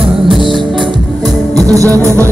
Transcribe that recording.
E tu já não vai.